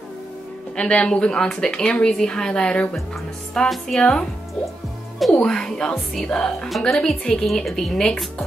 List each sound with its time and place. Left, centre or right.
0.7 s speech: centre
3.5 s speech: centre
4.0 s speech: centre
5.3 s speech: centre